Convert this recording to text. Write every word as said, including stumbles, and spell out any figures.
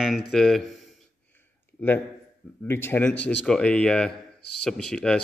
And the left lieutenant has got a uh, submachine, uh,